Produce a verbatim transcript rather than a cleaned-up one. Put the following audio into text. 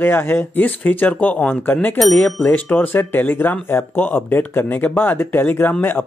गया है। इस फीचर को ऑन करने के लिए प्ले स्टोर से टेलीग्राम ऐप को अपडेट करने के बाद टेलीग्राम में।